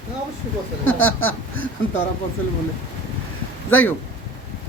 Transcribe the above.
অবশ্যই পছন্দ। ধরা পড়ছিল বলে। যাই হোক।